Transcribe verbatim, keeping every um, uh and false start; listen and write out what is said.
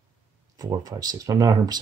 four, five, six. But I'm not a hundred percent.